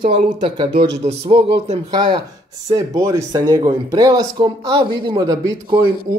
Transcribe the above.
Kriptovaluta kad dođe do svog all time high se bori sa njegovim prelaskom, a vidimo da Bitcoin.